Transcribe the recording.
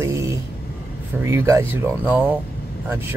For you guys who don't know, I'm sure.